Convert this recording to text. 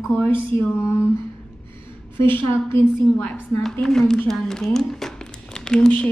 Of course, yung facial cleansing wipes natin, nandyan din. Yung